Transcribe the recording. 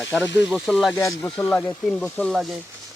কারো 2 বছর লাগে, 1 বছর লাগে, 3 বছর লাগে।